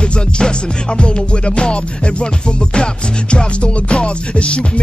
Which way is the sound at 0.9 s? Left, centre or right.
Left.